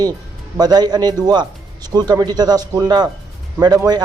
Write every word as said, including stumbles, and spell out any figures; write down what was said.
બધાઈ અને દુઆ school committee તથા સ્કૂલના મેડમોએ.